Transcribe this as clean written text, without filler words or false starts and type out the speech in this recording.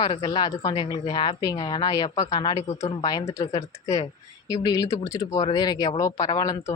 இருக்குல்ல, அது கொஞ்சம் எங்களுக்கு ஹாப்பிங்க. ஏன்னா எப்போ கண்ணாடி குத்துன்னு பயந்துட்டு இருக்கிறதுக்கு இப்படி இழுத்து பிடிச்சிட்டு போகிறதே எனக்கு எவ்வளோ பரவாயில்லன்னு.